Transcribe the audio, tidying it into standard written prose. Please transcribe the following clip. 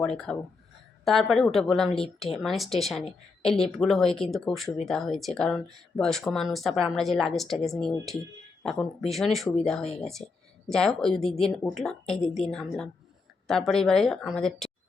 পরে খাবো। তারপরে উঠে পড়লাম লিফটে, মানে স্টেশনে। এই লিফটগুলো হয়ে কিন্তু খুব সুবিধা হয়েছে, কারণ বয়স্ক মানুষ, তারপর আমরা যে লাগেজ টাগেজ নিয়ে উঠি, এখন ভীষণই সুবিধা হয়ে গেছে। যাই হোক, ওই দিক দিয়ে উঠলাম, এই দিক দিয়ে নামলাম। তারপরে এবারে আমাদের।